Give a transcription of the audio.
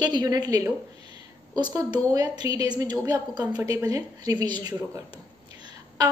एक यूनिट ले लो, उसको 2 या 3 डेज़ में जो भी आपको कंफर्टेबल है रिवीजन शुरू कर दो।